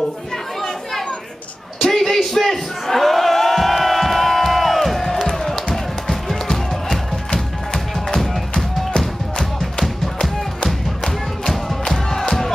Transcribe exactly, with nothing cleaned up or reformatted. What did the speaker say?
T V Smith!